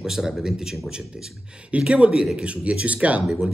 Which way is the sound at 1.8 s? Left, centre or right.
Right.